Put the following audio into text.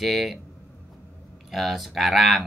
sekarang.